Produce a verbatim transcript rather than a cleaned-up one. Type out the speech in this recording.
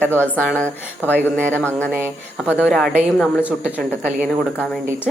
ദിവസമാണ്. അപ്പോൾ വൈകുന്നേരം അങ്ങനെ. അപ്പോൾ അതൊരു അടയും നമ്മൾ ചുട്ടിട്ടുണ്ട് കലിയന് കൊടുക്കാൻ വേണ്ടിയിട്ട്.